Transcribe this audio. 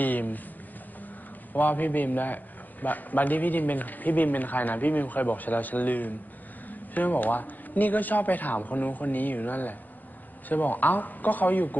บีม ว่าพี่บีมได้ บัดดี้พี่บีมเป็นใครนะพี่บีมเคยบอกฉันแล้วฉันลืม ฉันบอกว่า นี่ก็ชอบไปถามคนนู้นคนนี้อยู่นั่นแหละ ฉันบอกเอ้าก็เขาอยู่กลุ่ม